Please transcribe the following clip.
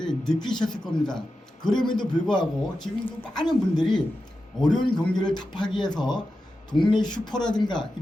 느끼셨을 겁니다. 그럼에도 불구하고 지금도 많은 분들이 어려운 경기를 타파하기 위해서 동네 슈퍼라든가.